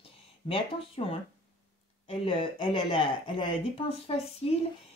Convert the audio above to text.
Mais attention, hein, elle a la dépense facile.